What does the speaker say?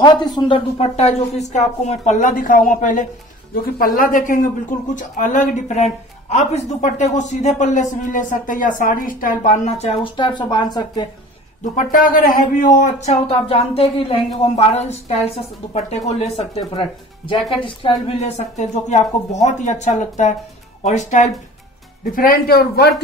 बहुत ही सुंदर दुपट्टा है, जो कि इसका आपको मैं पल्ला दिखाऊंगा पहले, जो कि पल्ला देखेंगे बिल्कुल कुछ अलग डिफरेंट। आप इस दुपट्टे को सीधे पल्ले से भी ले सकते हैं या साड़ी स्टाइल बांधना चाहे उस टाइप से बांध सकते हैं। दुपट्टा अगर हैवी हो, अच्छा हो, तो आप जानते हैं कि लहंगे को हम 12 स्टाइल से दुपट्टे को ले सकते हैं friend. Jacket style भी ले सकते हैं, जो कि आपको बहुत ही अच्छा लगता है और स्टाइल डिफरेंट है और वर्क।